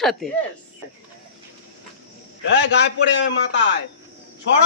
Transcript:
সাথে। এই গায়ে পড়ে যাবে মাথায়। সরো।